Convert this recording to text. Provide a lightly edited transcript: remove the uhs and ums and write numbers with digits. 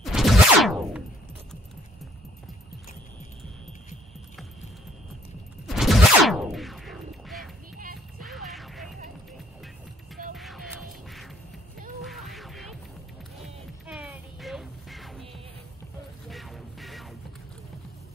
We have 2 out of 300. So we need 238 and 38.